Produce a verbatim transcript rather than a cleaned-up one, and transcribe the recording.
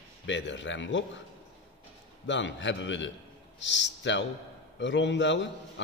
Bij de remblok. Dan hebben we de stelrondellen.